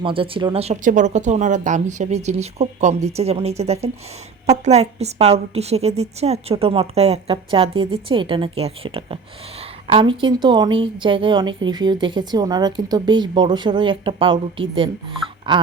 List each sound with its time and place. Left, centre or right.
0.0 s a woman's voice: right